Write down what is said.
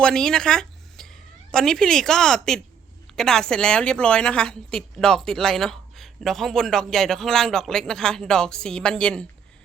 ตัวนี้นะคะ ตอนนี้พี่หลีก็ติดกระดาษเสร็จแล้วเรียบร้อยนะคะ ติดดอกติดอะไรเนาะดอกข้างบนดอกใหญ่ดอกข้างล่างดอกเล็กนะคะ ดอกสีบานเย็น